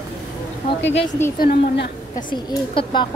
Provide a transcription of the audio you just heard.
Okay guys, dito na muna. Kasi iikot pa ako.